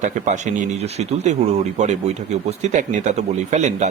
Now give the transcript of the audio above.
তাকে পাশে নিয়ে নিজস্বী তুলতে হুড়োহুড়ি পড়ে। বৈঠকে উপস্থিত এক নেতা তো বলেই ফেলেন,